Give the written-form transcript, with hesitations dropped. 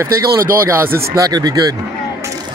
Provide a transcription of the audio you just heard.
If they go in a doghouse, it's not going to be good.